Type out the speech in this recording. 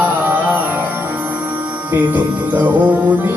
बेधुंद होऊनी.